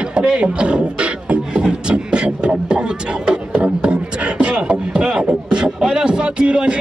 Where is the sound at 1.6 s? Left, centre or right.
Right.